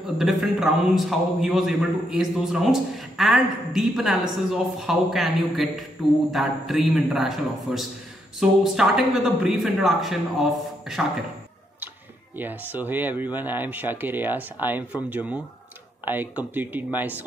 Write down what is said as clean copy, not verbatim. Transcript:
The different rounds, how he was able to ace those rounds, and deep analysis of how can you get to that dream international offers. So starting with a brief introduction of Shakir. Yeah, so hey everyone, I am Shakir Ayaz. I am from Jammu. I completed my